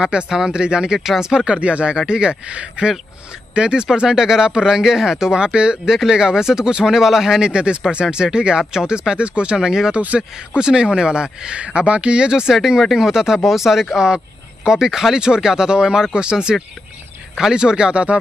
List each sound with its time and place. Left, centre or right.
0.0 s speech: right
0.9 s speech: centre
1.2 s speech: right
9.6 s speech: centre
9.9 s speech: right
10.6 s speech: centre
13.9 s speech: centre